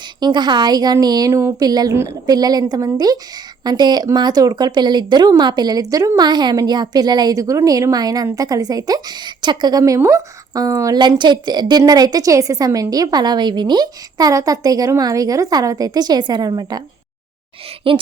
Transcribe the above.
ఇంకా హాయిగా నేను పిల్లలు ఎంతమంది అంటే మా తోడుకోళ్ళ పిల్లలు ఇద్దరు, మా పిల్లలిద్దరు, మా హేమండి ఆ పిల్లలు ఐదుగురు, నేను మా ఆయన అంతా కలిసి అయితే చక్కగా మేము లంచ్ అయితే డిన్నర్ అయితే చేసేసామండి పలావ్ అవిని. తర్వాత అత్తయ్య గారు మావయ్య గారు తర్వాత అయితే చేశారనమాట. నేను.